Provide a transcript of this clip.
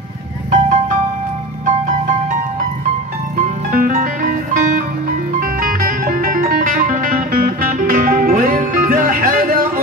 وانت حلا.